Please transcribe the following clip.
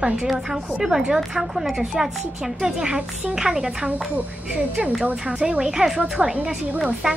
本直邮仓库。日本直邮仓库呢，只需要7天。最近还新开了一个仓库，是郑州仓，所以我一开始说错了，应该是一共有3。